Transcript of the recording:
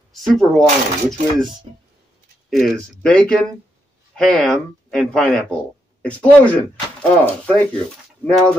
Super Hawaiian, which is bacon, ham, and pineapple. Explosion! Oh, thank you. Now